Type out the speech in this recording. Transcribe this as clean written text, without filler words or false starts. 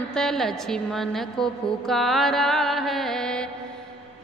लक्ष्मण को पुकारा है।